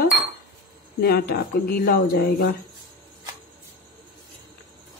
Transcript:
नया आटा आपका गीला हो जाएगा।